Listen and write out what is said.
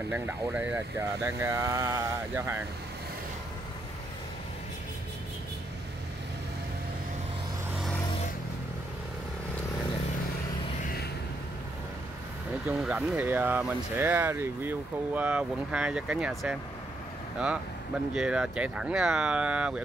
Mình đang đậu đây là chờ đang giao hàng. Nói chung rảnh thì mình sẽ review khu quận 2 cho cả nhà xem. Đó, mình về là chạy thẳng quẹo.